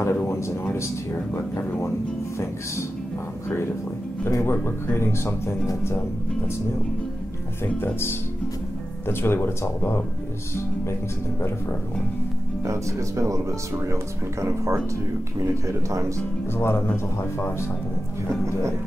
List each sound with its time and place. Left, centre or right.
0.0 s a sound: left
0.7 s speech: left
4.3 s speech: left
9.0 s speech: left
12.6 s speech: right
14.4 s speech: right
16.5 s speech: left